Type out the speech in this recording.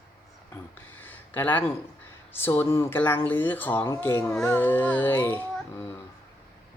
กำลังซนกำลังรื้อของเก่งเลย